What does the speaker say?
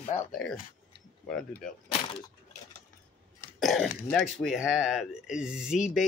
About there. What I do though. Next we have ZBay.